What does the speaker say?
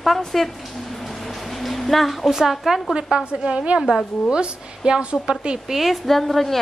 pangsit. Nah, usahakan kulit pangsitnya ini yang bagus, yang super tipis dan renyah.